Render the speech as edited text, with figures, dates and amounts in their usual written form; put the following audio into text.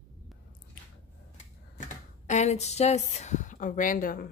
And it's just a random.